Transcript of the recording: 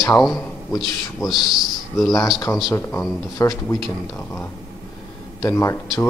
Town, which was the last concert on the first weekend of our Denmark tour.